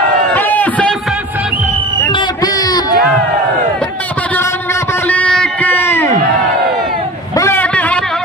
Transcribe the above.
बजरंग बली की।